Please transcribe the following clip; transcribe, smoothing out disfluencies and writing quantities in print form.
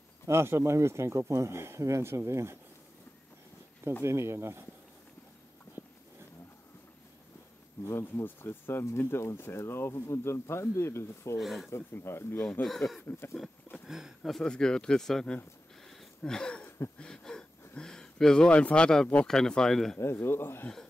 Ach, da machen wir jetzt keinen Kopf mehr. Wir werden schon sehen. Kann's eh nicht ändern. Ja. Und sonst muss Tristan hinter uns herlaufen und unseren Palmwedel vor unseren Köpfen halten, über unseren Köpfen. Hast du das gehört, Tristan? Ja. Wer so einen Vater hat, braucht keine Feinde. Ja, so.